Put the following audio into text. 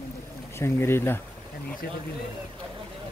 Shangri La. नीचे से भी।